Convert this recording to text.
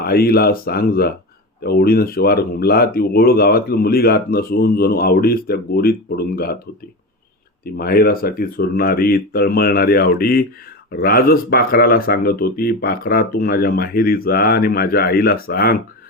आईला सांग जा. त्या ओळीनं शिवार घुमला. ती ओळ गावातील मुली गात नसून जणू आवडीच त्या गोरीत पडून गात होती. ती माहेरासाठी चुरणारी तळमळणारी आवडी राजच पाखराला सांगत होती, पाखरा, तू माझ्या माहेरी जा आणि माझ्या आईला सांग.